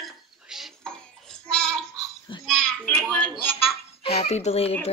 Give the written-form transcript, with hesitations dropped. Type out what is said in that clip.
Happy belated birthday.